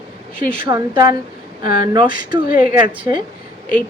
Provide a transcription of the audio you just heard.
সেই সন্তান নষ্ট হয়ে গেছে। এই।